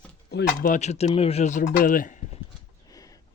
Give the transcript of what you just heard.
Ось бачите, ми вже зробили.